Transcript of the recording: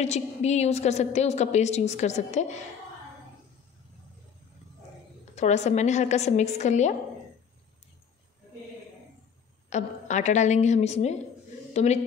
मिर्ची भी यूज़ कर सकते हैं, उसका पेस्ट यूज़ कर सकते हैं। थोड़ा सा मैंने हल्का सा मिक्स कर लिया। अब आटा डालेंगे हम इसमें। तो मैंने